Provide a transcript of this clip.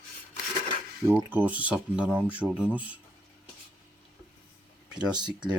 Yoğurt kovası sapından almış olduğumuz plastikle.